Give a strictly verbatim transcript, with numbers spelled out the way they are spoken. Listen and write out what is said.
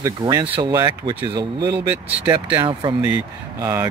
The Grand Select, which is a little bit step down from the uh,